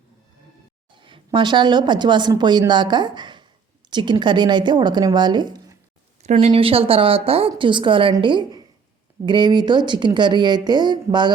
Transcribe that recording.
మసాలాలో పచ్చివాసన పోయిందాక చికెన్ కర్రీని అయితే ఉడకనివ్వాలి. 2 నిమిషాల తర్వాత చూసుకోవాలండి. గ్రేవీతో చికెన్ కర్రీ అయితే బాగా.